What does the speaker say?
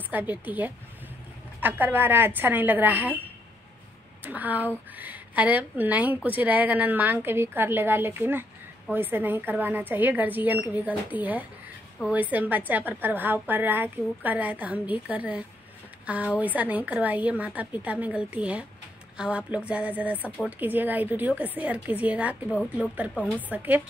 उसका बेटी है। करवा रहा अच्छा नहीं लग रहा है। हाँ अरे नहीं कुछ रहेगा ना, मांग के भी कर लेगा, लेकिन वैसे नहीं करवाना चाहिए। गार्जियन की भी गलती है, वैसे बच्चा पर प्रभाव पड़ रहा है कि वो कर रहा है तो हम भी कर रहे हैं। वैसा नहीं करवाइए, माता पिता में गलती है। और आप लोग ज़्यादा से ज़्यादा सपोर्ट कीजिएगा, ये वीडियो के शेयर कीजिएगा कि बहुत लोग तक पहुंच सके।